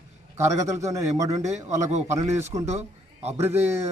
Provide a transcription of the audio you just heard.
కార్యకర్తలతో నేను ఎమ్మడి ఉండి వాళ్ళకు పనులు చేసుకుంటూ అభివృద్ధి.